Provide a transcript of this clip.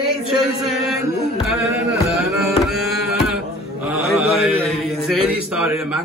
Chasing. Zadie started.